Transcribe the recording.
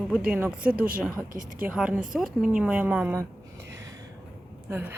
Будинок. Це дуже якийсь такий гарний сорт. Мені моя мама.